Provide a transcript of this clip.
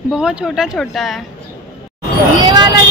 बहुत छोटा छोटा है। ये वाला।